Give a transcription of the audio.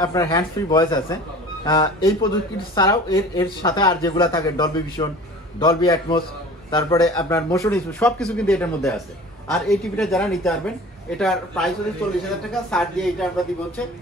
আপনার hands free voice আছে। এই প্রযুক্তি ছাড়াও এর সাথে আর যেগুলো থাকে Dolby vision, Dolby atmos, তারপরে আপনার মোশন, সব কিছু কিন্তু এটার মধ্যে আছে। আর এই টিভিটা যারা নিতে পারবেন, এটার প্রাইস হচ্ছে 40,000 টাকা। ছাড় দিয়ে এটা আমরা দিব হচ্ছে।